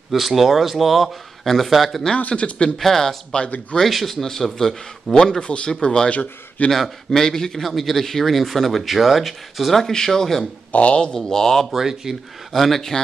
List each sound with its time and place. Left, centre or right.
0.1 s speech: centre
2.1 s a man's voice: left
2.8 s a man's voice: centre
5.4 s a man's voice: left
6.0 s a man's voice: left
6.7 s a man's voice: centre
7.6 s speech: centre
10.7 s speech: left
11.1 s a man's voice: centre
11.7 s speech: centre
12.5 s speech: centre